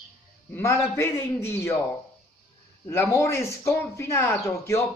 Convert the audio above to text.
Ma la fede in Dio, l'amore sconfinato che ho